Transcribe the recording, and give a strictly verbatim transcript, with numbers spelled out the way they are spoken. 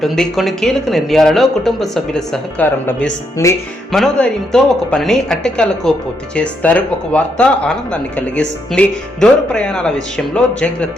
ఉంటుంది. కొన్ని కీలక నిర్ణయాలలో కుటుంబ సభ్యుల సహకారం లభిస్తుంది. మనోధైర్యంతో ఒక పనిని అట్టకేలకు పూర్తి చేస్తారు. ఒక వార్త ఆనందాన్ని కలిగిస్తుంది. దూర ప్రయాణాల విషయంలో జాగ్రత్త.